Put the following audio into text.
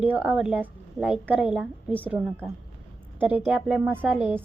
Video आवडल्यास like करायला विसरू नका. तर इथे आपले मसाले.